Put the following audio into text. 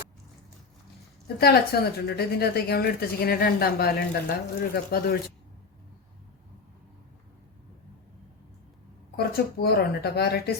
ഇത് തിളച്ച് വന്നിട്ടുണ്ട് കേട്ടോ. ഇതിന്റെ അകത്തേക്ക് നമ്മൾ എടുത്ത ചിക്കനെ രണ്ടാം പാലുണ്ടല്ലോ, ഒരു കപ്പ് അത് ഒഴിച്ച് കുറച്ച് ഉപ്പ് കുറവുണ്ട് കേട്ടോ. അപ്പോൾ അര.